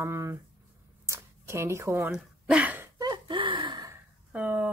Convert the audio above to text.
candy corn. Oh.